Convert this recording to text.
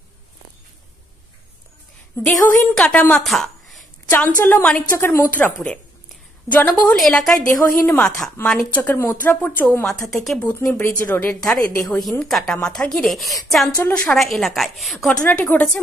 দেহহীন কাটা মাথা, চাঞ্চল্য মানিকচকের মথুরাপুরে। জনবহুল এলাকায় দেহহীন মাথা। মানিকচকের মথুরাপুর চৌমাথা থেকে ভূতনি ব্রিজ রোডের ধারে দেহহীন কাটা মাথা ঘিরে চাঞ্চল্য সারা এলাকায়। ঘটনাটি ঘটেছে।